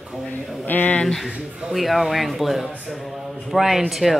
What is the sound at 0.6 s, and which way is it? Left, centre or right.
Speech, left.